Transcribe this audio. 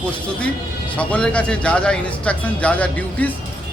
প্রস্তুতি, সকলের কাছে যা যা ইনস্ট্রাকশন, যা যা ডিউটিস।